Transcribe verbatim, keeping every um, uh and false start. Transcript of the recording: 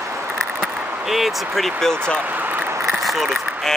It's a pretty built up sort of